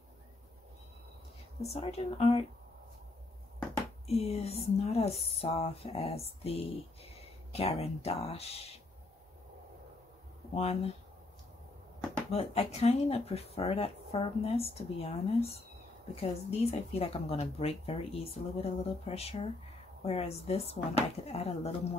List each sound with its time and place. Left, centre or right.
1.6 s speech: left
4.1 s speech: left
10.5 s speech: left
12.3 s speech: left